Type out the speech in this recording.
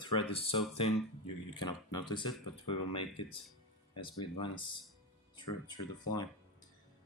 Thread is so thin you cannot notice it, but we will make it as we advance through the fly.